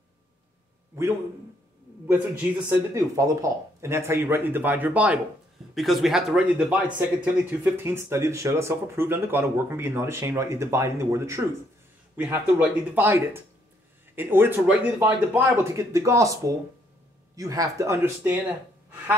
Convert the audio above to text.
We don't, that's what Jesus said to do, follow Paul. And that's how you rightly divide your Bible. Because we have to rightly divide 2 Timothy 2:15, study to show thyself approved unto God, a workman being not ashamed, rightly dividing the word of truth. We have to rightly divide it. In order to rightly divide the Bible to get the gospel, you have to understand how.